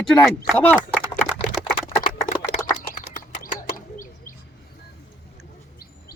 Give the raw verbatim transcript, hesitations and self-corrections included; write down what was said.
Eighty nine, সাবাস।